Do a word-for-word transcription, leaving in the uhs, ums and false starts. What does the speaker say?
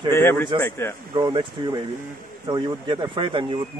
They have would just respect, yeah. go next to you maybe. So you would get afraid and you would.